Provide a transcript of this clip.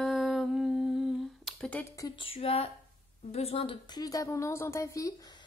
Peut-être que tu as besoin de plus d'abondance dans ta vie.